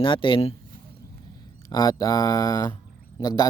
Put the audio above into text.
Natin at nagdaan.